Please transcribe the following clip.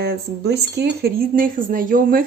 з близьких, рідних, знайомих.